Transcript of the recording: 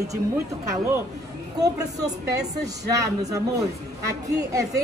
De muito calor, compra suas peças já, meus amores. Aqui é